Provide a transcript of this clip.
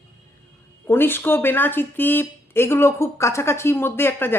কনিষ্ক, বেনাচিতি এগুলো খুব কাছাকাছির মধ্যে একটা।